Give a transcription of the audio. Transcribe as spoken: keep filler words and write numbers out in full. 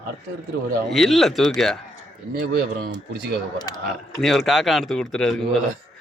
அடுத்த இருக்கிற ஒரு அவன். இல்லை, தூக்க. என்னைய போய் அப்புறம் பிடிச்சி கேட்க போறான். நீ ஒரு காக்கா எடுத்து கொடுத்துரு அதுக்கு முதல்ல.